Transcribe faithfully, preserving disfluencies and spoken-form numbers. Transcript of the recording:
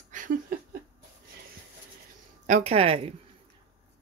Okay.